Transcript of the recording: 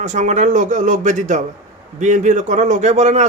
সংগঠনের লোক ব্যতীত বিএনপির কোনো লোকে বলে না।